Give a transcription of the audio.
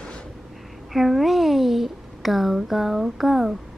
Hooray! Go, go, go.